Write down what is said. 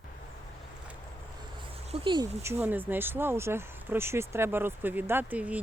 Поки нічого не знайшла, вже про щось треба розповідати.